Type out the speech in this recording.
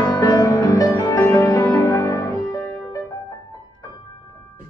(no speech)